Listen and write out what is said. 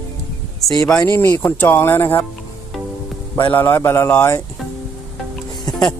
สี่ใบนี้มีคนจองแล้วนะครับ ใบละ100ใบละ100